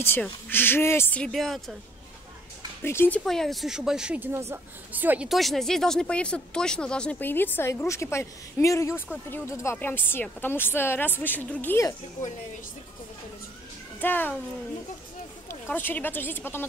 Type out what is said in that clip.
Жесть, ребята. Прикиньте, появятся еще большие динозавры. Все, и точно, здесь должны появиться, точно должны появиться игрушки по миру юрского периода 2. Прям все. Потому что раз вышли другие. Прикольная вещь, смотри, какой вертолетик. Да. Ну, как-то прикольно. Короче, ребята, ждите, потом.